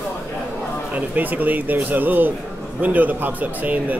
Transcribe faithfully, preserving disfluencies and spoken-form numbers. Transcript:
And it basically, there's a little window that pops up saying that